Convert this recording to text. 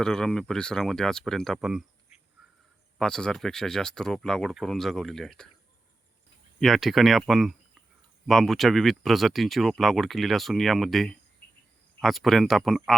रम्य परिसरामध्ये आजपर्यंत आपण 5000पेक्षा जास्त रोप लागवड करून जगवलेले आहेत. या ठिकाणी आपण बांबूच्या विविध प्रजातींची रोप लागवड केलेली असून यामध्ये आजपर्यंत आपण